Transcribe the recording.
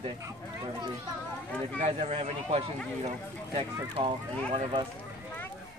Day for everything. And if you guys ever have any questions, text or call any one of us.